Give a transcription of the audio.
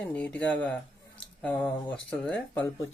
నీట్గా వస్తుంది పల్పు.